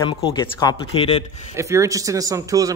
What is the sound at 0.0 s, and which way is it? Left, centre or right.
Speech, centre.